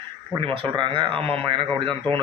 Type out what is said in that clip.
பூர்ணிமா சொல்கிறாங்க. ஆமாம் ஆமாம், எனக்கும் அப்படி தான் தோணுது.